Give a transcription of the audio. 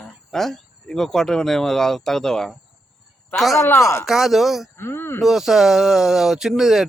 ఆ? ఇంకో క్వార్టర్ ఏమైనా తాగుతావా? తాగాలా. కాదు, నువ్వు చిన్నది.